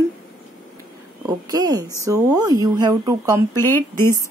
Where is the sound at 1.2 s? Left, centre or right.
Centre.